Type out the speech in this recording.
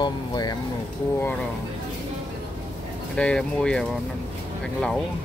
Tôm vẹm rồi cua rồi. Đây là mua về ăn lẩu.